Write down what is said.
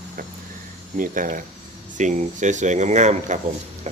ครับ มีแต่สิ่งสวยๆงามๆครับผม